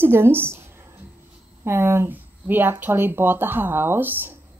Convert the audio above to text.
Residence, and we actually bought a house.